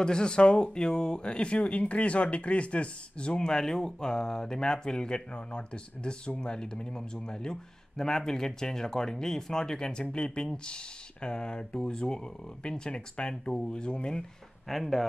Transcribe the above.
So this is how you, if you increase or decrease this zoom value, the map will get, no, not this zoom value, the minimum zoom value, the map will get changed accordingly. If not, you can simply pinch to zoom, pinch and expand to zoom in and